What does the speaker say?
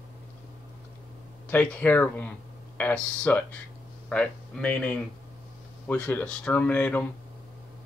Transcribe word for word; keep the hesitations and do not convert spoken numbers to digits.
Take care of them as such, right? Meaning we should exterminate them.